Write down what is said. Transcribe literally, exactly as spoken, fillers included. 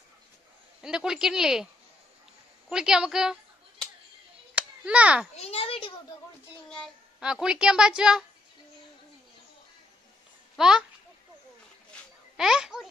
എന്താ കുളിക്കണില്ലേ? കുളിക്കാം നമുക്ക്. എന്നാ ആ കുളിക്കാൻ പാച്ചുവാ വാ. ഏ?